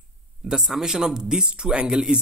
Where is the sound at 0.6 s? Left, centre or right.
Centre.